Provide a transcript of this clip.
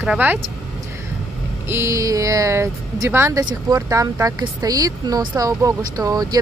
Кровать. И диван до сих пор там так и стоит, но слава богу, что